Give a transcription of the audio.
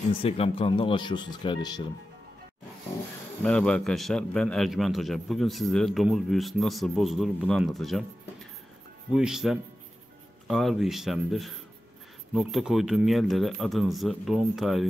Instagram kanalına ulaşıyorsunuz kardeşlerim. Merhaba arkadaşlar, ben Ercüment Hoca. Bugün sizlere domuz büyüsü nasıl bozulur bunu anlatacağım. Bu işlem ağır bir işlemdir. Nokta koyduğum yerlere adınızı, doğum tarihinizi,